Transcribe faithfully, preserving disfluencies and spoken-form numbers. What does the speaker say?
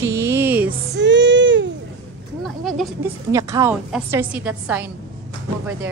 Cheese. No, yeah, this, this, yeah, cow. Esther, see that sign over there.